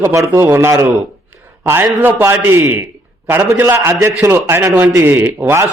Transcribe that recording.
పడుతూ ఉన్నారు. ఆయనతో పాటి కడప జిల్లా అధ్యక్షులు అయినటువంటి వాసు.